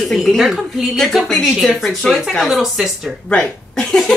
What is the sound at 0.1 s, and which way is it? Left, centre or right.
A woman's voice, centre.